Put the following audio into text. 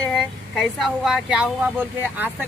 हैं, कैसा हुआ क्या हुआ बोल के आज तक।